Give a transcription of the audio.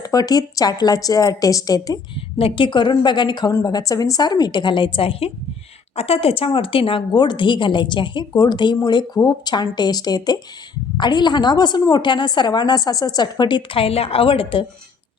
चटपटीत चाटला टेस्ट येते. नक्की करून बघा आणि खाऊन बघा. चवीनुसार मीठ घालायचं आहे. आता त्याच्यावरती ना गोड दही घालायचे आहे. गोड दहीमुळे खूप छान टेस्ट येते आणि लहानापासून मोठ्यांना सर्वांनाच असं चटपटीत खायला आवडतं.